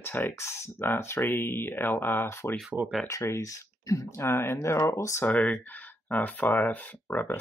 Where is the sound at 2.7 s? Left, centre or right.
Centre.